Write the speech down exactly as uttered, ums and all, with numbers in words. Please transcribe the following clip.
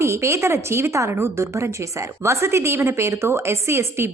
పేదల జీవితాలను దుర్భరం చేశారు. వసతి దీవెన పేరుతో ఎస్సీ, ఎస్టీ.